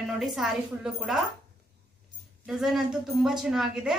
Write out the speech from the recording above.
ನೋಡಿ, ಸ್ಯಾರಿ ಫುಲ್ಲು ಕೂಡ ಡಿಸೈನ್ ಅಂತೂ ತುಂಬಾ ಚೆನ್ನಾಗಿದೆ.